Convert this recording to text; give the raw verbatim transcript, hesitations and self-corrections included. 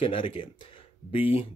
Connecticut. B.